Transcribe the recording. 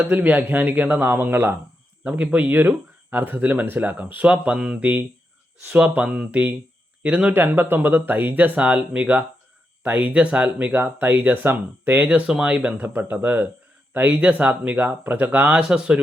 വ്യാഖ്യാനിക്കേണ്ട നാമങ്ങളാണ്. നമുക്കിപ്പോൾ ഈ ഒരു അർത്ഥത്തിൽ മനസ്സിലാക്കാം. സ്വപന്തി, സ്വപന്തി. 259 തൈജസാത്മിക, തൈജസാത്മിക, തൈജസം തേജസ്സുമായി ബന്ധപ്പെട്ടത്. തൈജസാത്മിക പ്രകാശസ്വരൂപ.